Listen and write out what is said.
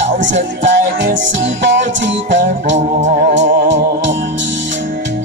到现在你是否记得我？